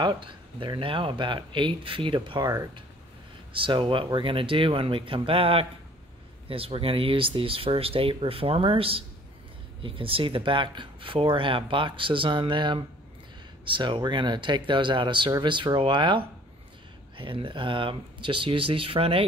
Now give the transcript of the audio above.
They're now about 8 feet apart. So what we're going to do when we come back is we're going to use these first 8 reformers. You can see the back 4 have boxes on them. So we're going to take those out of service for a while and just use these front 8.